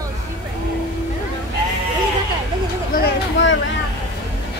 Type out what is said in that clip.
Look at that guy. Look at. Look, it's more around.